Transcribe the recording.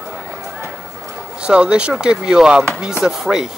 So they should give you a visa free.